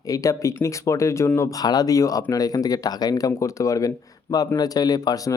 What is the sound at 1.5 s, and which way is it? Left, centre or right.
Speech, left.